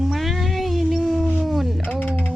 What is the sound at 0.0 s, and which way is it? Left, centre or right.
Cat, centre.